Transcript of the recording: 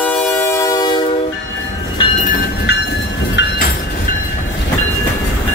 (no speech)